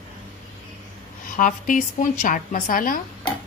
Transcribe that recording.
Half teaspoon chaat masala.